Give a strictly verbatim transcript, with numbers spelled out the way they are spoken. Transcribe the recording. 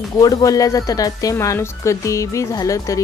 गोड बोलल्या जातं ना, ते माणूस कधी बी झालं तरी.